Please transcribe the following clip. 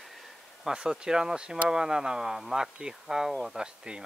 そちらの島バナナは巻き葉を出しています。